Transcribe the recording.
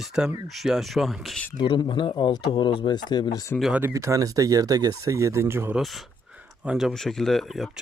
Sistem yani şu anki durum bana 6 horoz besleyebilirsin diyor. Hadi bir tanesi de yerde geçse 7. horoz. Anca bu şekilde yapacağız.